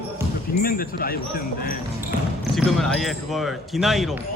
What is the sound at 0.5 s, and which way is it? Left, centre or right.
Speech, left.